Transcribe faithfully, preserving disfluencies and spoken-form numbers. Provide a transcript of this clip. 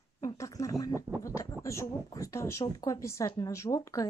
Вот так нормально. Вот так, жопку, да, жопку обязательно. Жопка.